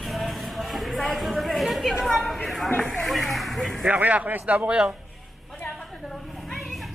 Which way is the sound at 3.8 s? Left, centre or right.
Right.